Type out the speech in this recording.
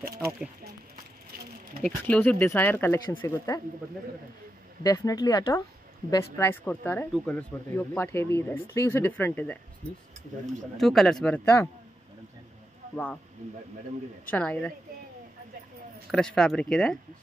Okay, exclusive designer collection ಸಿಗುತ್ತೆ. Definitely at a best price ಕೊಡ್ತಾರೆ. Two colours ಬರುತ್ತೆ. Yoke part heavy ಇದೆ, sleeves different ಇದೆ. Two colours ಬರುತ್ತಾ? ವಾ, ಚೆನ್ನಾಗಿದೆ. ಕ್ರಶ್ ಫ್ಯಾಬ್ರಿಕ್ ಇದೆ.